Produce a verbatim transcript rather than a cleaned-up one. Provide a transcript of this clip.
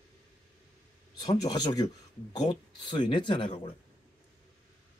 さんじゅうはちどきゅう。ごっつい熱やないか、これ。